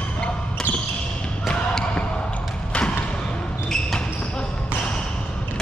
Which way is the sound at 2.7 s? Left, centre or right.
Centre.